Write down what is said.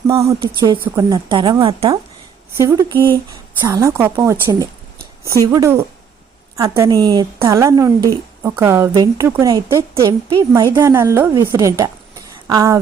ఆత్మాహుతి చేసుకున్న తర్వాత శివుడికి చాలా కోపం వచ్చింది. శివుడు అతని తల నుండి ఒక వెంట్రుకనైతే తెంపి మైదానంలో విసిరింట. ఆ